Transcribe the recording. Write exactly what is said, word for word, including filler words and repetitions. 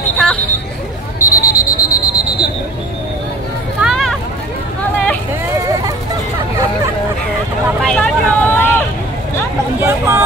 Ah, oleh. Bapak Ibu.